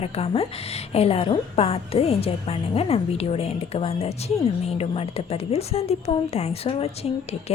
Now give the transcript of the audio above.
மறக்காமல் எல்லோரும் பார்த்து என்ஜாய் பண்ணுங்கள். நம்ம வீடியோட எண்டுக்கு வந்தாச்சு. இன்னும் மீண்டும் அடுத்த பதிவில் சந்திப்போம். Thanks for வாட்சிங். டேக்.